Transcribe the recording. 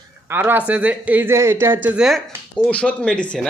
আরও আছে যে এই যে এটা হচ্ছে যে ঔষধ মেডিসিন।